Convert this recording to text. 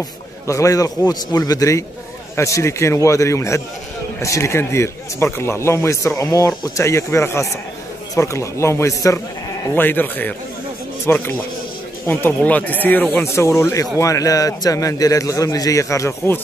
الغليظ الخوت والبدري. هادشي اللي كاين هو هذا اليوم الحد، هادشي اللي كندير تبارك الله. اللهم يسر الأمور، والتحيه كبيرة خاصة تبارك الله. اللهم يسر والله يدير الخير تبارك الله، ونطلبوا الله التيسير. وغنسولوا الاخوان على الثمن ديال هاد الغنم اللي جاية خارجه الخوت.